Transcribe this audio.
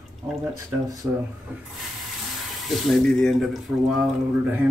All that stuff. So this may be the end of it for a while in order to handle.